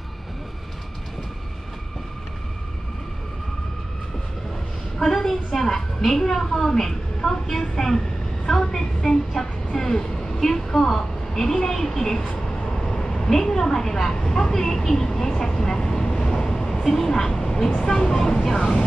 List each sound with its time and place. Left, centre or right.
4.9 s a woman's voice: centre
12.4 s vehicle: centre
13.3 s a woman's voice: centre
14.1 s speech: left
14.4 s a woman's voice: centre